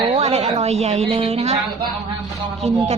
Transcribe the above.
อร่อยอร่อยใหญ่เลยนะคะ กินกัน